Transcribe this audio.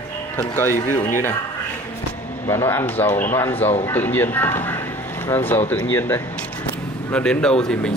Thân cây ví dụ như này. Và nó ăn dầu tự nhiên. Nó ăn dầu tự nhiên đây. Nó đến đâu thì mình.